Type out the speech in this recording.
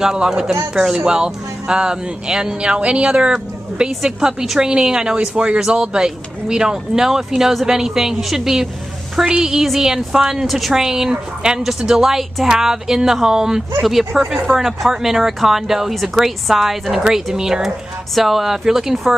Got along with them fairly well. And you know, any other basic puppy training, I know he's 4 years old, but we don't know if he knows of anything. He should be pretty easy and fun to train and just a delight to have in the home. He'll be a perfect for an apartment or a condo. He's a great size and a great demeanor. So if you're looking for